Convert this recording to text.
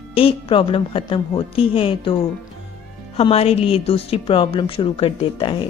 एक प्रॉब्लम ख़त्म होती है तो हमारे लिए दूसरी प्रॉब्लम शुरू कर देता है।